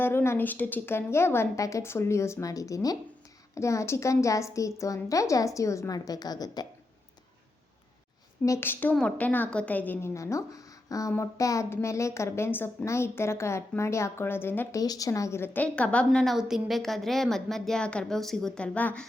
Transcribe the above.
ನಾನು ಇಷ್ಟು ಚಿಕನ್ಗೆ 1 packet full use ಮಾಡಿದ್ದೀನಿ. ಚಿಕನ್ ಜಾಸ್ತಿ ಇತ್ತು ಅಂದರೆ ಜಾಸ್ತಿ ಯೂಸ್ ಮಾಡಬೇಕಾಗುತ್ತೆ. ನೆಕ್ಸ್ಟು ಮೊಟ್ಟೆನ ಹಾಕೋತಾ ಇದ್ದೀನಿ ನಾನು. ಮೊಟ್ಟೆ ಆದಮೇಲೆ ಕರ್ಬೇವಿನ ಸೊಪ್ಪನ್ನ ಈ ಥರ ಕಟ್ ಮಾಡಿ ಹಾಕ್ಕೊಳ್ಳೋದ್ರಿಂದ ಟೇಸ್ಟ್ ಚೆನ್ನಾಗಿರುತ್ತೆ. ಕಬಾಬ್ನ ನಾವು ತಿನ್ನಬೇಕಾದ್ರೆ ಮಧ್ಯ ಮಧ್ಯ ಕರ್ಬೇವು ಸಿಗುತ್ತಲ್ವ.